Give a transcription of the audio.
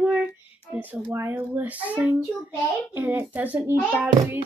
And it's a wireless thing, and it doesn't need batteries.